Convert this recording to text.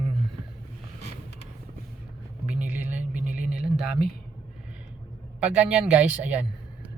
Binili nila, ang dami. Pag ganyan guys, ayan.